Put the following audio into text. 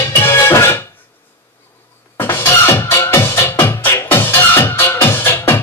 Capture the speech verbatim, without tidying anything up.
(no speech)